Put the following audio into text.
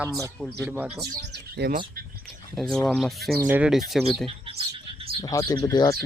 કામમાં ફૂલ ભીડમાં હતો એમાં. ને જો આમાં સિંગને રેડી જ છે બધી, હાથી બધી.